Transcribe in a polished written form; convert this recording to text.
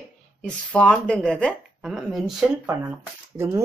Is ஃபார்ம்டுங்கிறத நம்ம mention பண்ணணும். இது.